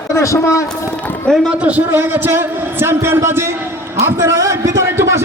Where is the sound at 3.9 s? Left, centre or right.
Right.